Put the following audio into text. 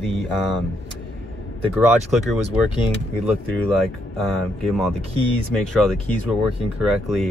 The garage clicker was working. We looked through, like, gave them all the keys, make sure all the keys were working correctly.